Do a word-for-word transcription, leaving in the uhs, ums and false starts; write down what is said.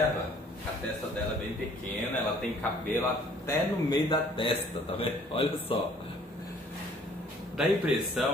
A testa dela é bem pequena, ela tem cabelo até no meio da testa, tá vendo? Olha só. Dá a impressão